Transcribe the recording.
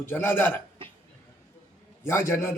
जनाधार आहे. या जनाधार.